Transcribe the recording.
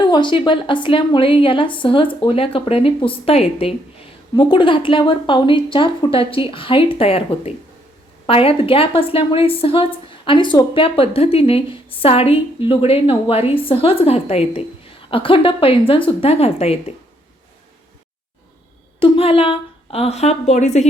Washable असल्यामुळे याला सहज ओल्या कपड्याने पुसता येते. मुकुट घातल्यावर 3.75 फुटाची हाईट तयार होते. पायात गॅप असल्यामुळे सहज आणि सोप्या पद्धतीने साडी, लुगडे, नऊवारी सहज घालता येते. अखंड पैंजणसुद्धा घालता येते. तुम्हाला हाफ बॉडीजही.